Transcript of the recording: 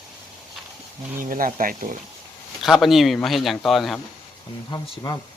มันมีเวลาตายตัว ครับอันนี้มาเฮ็ดหยังต่อนะครับ มันเฮาสิมา